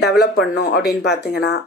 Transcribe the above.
develop பண்ணும் அப்படின்னு பார்த்தீங்கன்னா,